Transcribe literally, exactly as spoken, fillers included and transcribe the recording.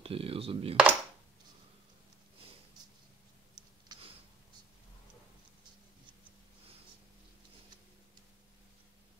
Я ее забью.